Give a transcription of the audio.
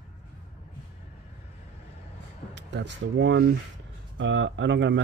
That's the one. I'm not gonna mess.